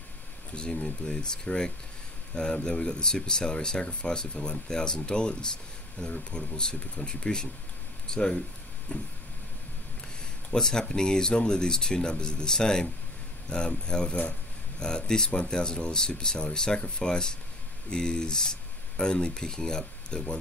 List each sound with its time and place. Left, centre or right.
0.6 s speech: centre
8.9 s vehicle: left
10.5 s speech: centre